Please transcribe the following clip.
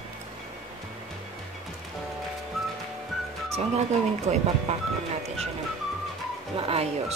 So, ang gagawin ko, ipapack lang natin siya ng maayos.